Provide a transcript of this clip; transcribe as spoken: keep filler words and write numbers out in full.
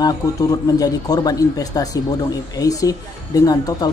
Mengaku turut menjadi korban investasi bodong F I C dengan total.